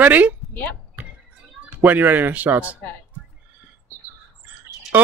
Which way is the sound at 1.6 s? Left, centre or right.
Right.